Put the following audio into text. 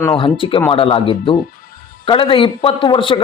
ಹಂಚಿಕೆ ಮಾಡಲಾಗಿದ್ದು, ಕಳೆದ 20 ವರ್ಷಗಳ.